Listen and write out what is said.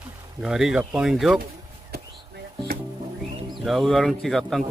Gari gapangengjok. Da·o uarangchi gatangko.